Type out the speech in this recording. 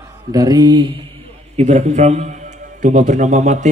Dari Ibrahim Farm, domba bernama Mate.